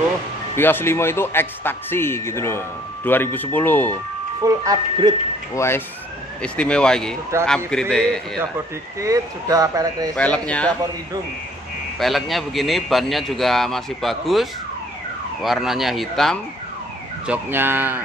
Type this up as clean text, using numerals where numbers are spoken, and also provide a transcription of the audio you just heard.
Vios Limo itu ex taksi gitu loh. 2010. Full upgrade. Wah, istimewa ini. Sudah upgrade TV, sudah body kit, sudah pelek racing, peleknya, sudah power window. Peleknya begini, bannya juga masih bagus. Warnanya hitam, joknya.